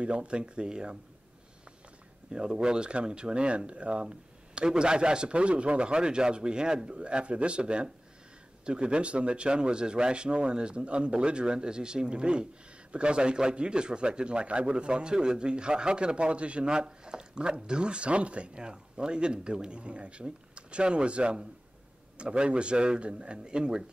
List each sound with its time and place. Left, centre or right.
0.0 s a man's voice: right
2.3 s a man's voice: right